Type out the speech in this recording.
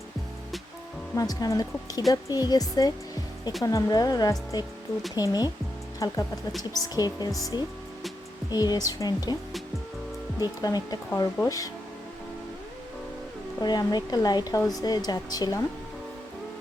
মাঝখানে আমাদের খুব খিদা পেয়ে গেছে। এখন আমরা রাস্তায় একটু থেমে হালকা পাতলা চিপস খেয়ে ফেলছি এই রেস্টুরেন্টে। দেখলাম একটা খরগোশ। পরে আমরা একটা লাইট হাউসে যাচ্ছিলাম।